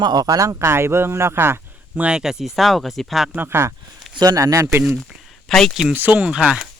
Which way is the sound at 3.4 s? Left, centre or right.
Right.